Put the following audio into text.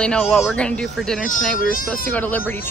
Know what we're gonna do for dinner tonight. We were supposed to go to Liberty.